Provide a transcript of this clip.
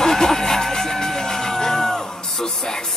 So sexy.